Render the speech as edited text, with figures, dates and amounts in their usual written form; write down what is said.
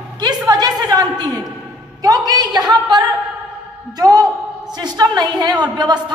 किस वजह से जानती है? क्योंकि यहाँ पर जो सिस्टम नहीं है और व्यवस्था।